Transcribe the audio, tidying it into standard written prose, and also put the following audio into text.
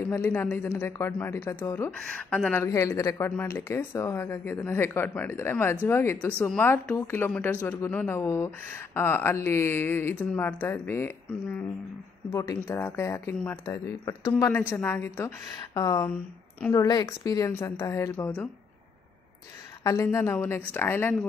ಟೈಮಲ್ಲಿ ನಾನು ಇದನ್ನು ರೆಕಾರ್ಡ್ ಮಾಡಿರೋದು. ಅವರು ನಾನು ಅವ್ರಿಗೆ ಹೇಳಿದೆ ರೆಕಾರ್ಡ್ ಮಾಡಲಿಕ್ಕೆ, ಸೊ ಹಾಗಾಗಿ ಅದನ್ನು ರೆಕಾರ್ಡ್ ಮಾಡಿದ್ದಾರೆ. ಮಜವಾಗಿತ್ತು. ಸುಮಾರು 2 ಕಿಲೋಮೀಟರ್ಸ್ವರೆಗೂ ನಾವು ಅಲ್ಲಿ ಇದನ್ನು ಮಾಡ್ತಾಯಿದ್ವಿ, ಬೋಟಿಂಗ್ ಥರ ಕಯಾಕಿಂಗ್ ಮಾಡ್ತಾಯಿದ್ವಿ. ಬಟ್ ತುಂಬಾ ಚೆನ್ನಾಗಿತ್ತು, ಒಂದೊಳ್ಳೆ ಎಕ್ಸ್ಪೀರಿಯನ್ಸ್ ಅಂತ ಹೇಳ್ಬೋದು. ಅಲ್ಲಿಂದ ನಾವು ನೆಕ್ಸ್ಟ್ ಐಲ್ಯಾಂಡ್ಗೆ.